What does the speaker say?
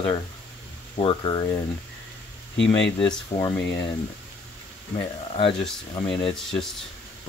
Worker, and he made this for me, and man, I mean, it's just